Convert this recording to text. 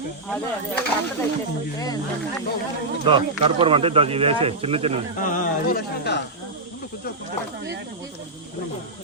దో కర్పూరం అంటే దో ఇవి వేసే చిన్న చిన్న.